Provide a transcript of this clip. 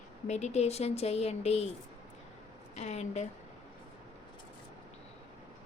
Meditation చేయండి. And.